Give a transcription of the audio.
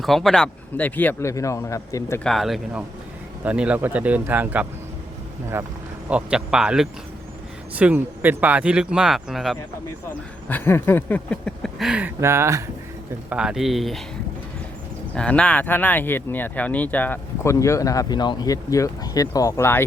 ของประดับได้เพียบเลยพี่น้องนะครับ เต็มตะกร้าเลยพี่น้อง ตอนนี้เราก็จะเดินทางกลับนะครับ ออกจากป่าลึก ซึ่งเป็นป่าที่ลึกมากนะครับ แอบอเมซอน นะเป็นป่าที่ถ้าหน้าเห็ดเนี่ย แถวนี้จะคนเยอะนะครับ พี่น้องเห็ดเยอะเห็ดออกหลาย